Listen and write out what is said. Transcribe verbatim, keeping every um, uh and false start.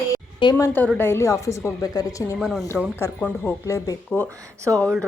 ಹೇಮಂತ್ ಅವರು ಡೈಲಿ ಆಫೀಸ್ಗೆ ಹೋಗ್ಬೇಕಾದ್ರೆ ಚಿನ್ನಿಮನ ಒಂದು ರೌಂಡ್ ಕರ್ಕೊಂಡು ಹೋಗಲೇಬೇಕು. ಸೊ ಅವಳು.